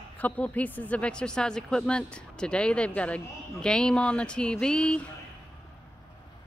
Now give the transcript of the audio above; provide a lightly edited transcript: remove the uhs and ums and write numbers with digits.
A couple of pieces of exercise equipment. Today they've got a game on the TV.